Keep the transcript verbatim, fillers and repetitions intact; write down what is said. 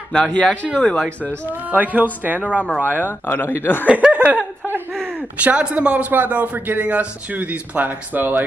Now, he actually really likes this. Like, he'll stand around Mariah. Oh, no, he didn't. Shout out to the Marble Squad, though, for getting us to these plaques, though. Like,